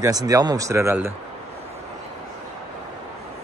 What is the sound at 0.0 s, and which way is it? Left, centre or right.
Speech, centre.